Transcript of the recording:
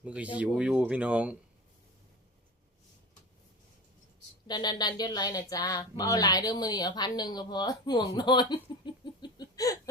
มันก็หิวอยู่พี่น้อง ดันดันดันยอดไลค์นะจ้าบ่เอาหลายเด้อมื้อนี้เอา1,000ก็พอง่วงนอน